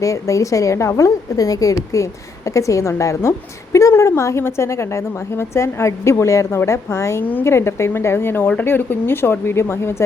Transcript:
ധൈര്യശാലിയായതുകൊണ്ട് അവൾ ഇതിനൊക്കെ എടുക്കുകയും ഒക്കെ ചെയ്യുന്നുണ്ടായിരുന്നു. പിന്നെ നമ്മളിവിടെ മാഹിമച്ചാനെ കണ്ടായിരുന്നു. മാഹിമച്ചാൻ അടിപൊളിയായിരുന്നു. അവിടെ ഭയങ്കര എന്റർടൈൻമെന്റ് ആയിരുന്നു. ഞാൻ ഓൾറെഡി ഒരു കുഞ്ഞു ഷോർട്ട് വീഡിയോ മാഹിമച്ചാൻ.